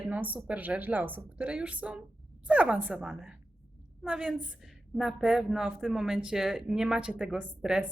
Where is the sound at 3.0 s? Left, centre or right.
Centre.